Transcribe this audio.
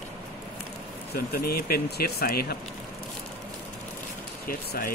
ส่วนตัวนี้เป็นเชดใสครับ เชดใส